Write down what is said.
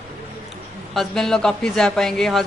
Husband लोग office जा पाएंगे।